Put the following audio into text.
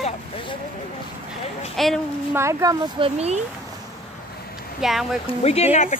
And my grandma's with me. Yeah, and we're getting out the